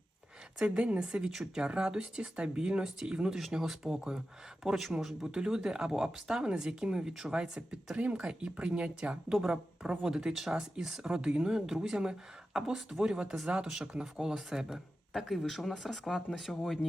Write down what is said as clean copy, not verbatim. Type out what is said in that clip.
Цей день несе відчуття радості, стабільності і внутрішнього спокою. Поруч можуть бути люди або обставини, з якими відчувається підтримка і прийняття. Добре проводити час із родиною, друзями або створювати затишок навколо себе. Такий вийшов у нас розклад на сьогодні.